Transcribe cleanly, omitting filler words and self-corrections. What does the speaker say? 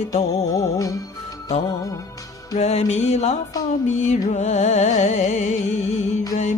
哆哆瑞咪拉发咪瑞瑞。